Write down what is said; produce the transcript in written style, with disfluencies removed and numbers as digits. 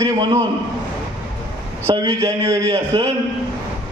म्हणून 26 जानेवारी असेल.